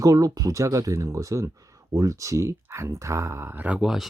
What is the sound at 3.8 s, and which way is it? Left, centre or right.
Speech, centre.